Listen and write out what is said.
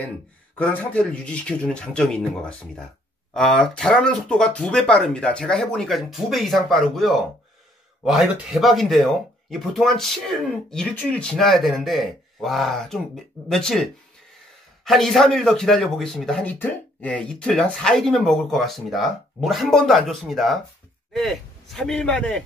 그런 상태를 유지시켜주는 장점이 있는 것 같습니다. 자라는 속도가 2배 빠릅니다. 제가 해보니까 지금 2배 이상 빠르고요. 와, 이거 대박인데요. 이게 보통 한 7일, 일주일 지나야 되는데, 와, 좀 며칠, 한 2, 3일 더 기다려 보겠습니다. 한 이틀? 예, 이틀, 한 4일이면 먹을 것 같습니다. 물 한 번도 안 줬습니다. 네, 3일 만에.